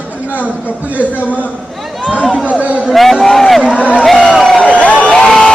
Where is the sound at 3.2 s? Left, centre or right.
Centre.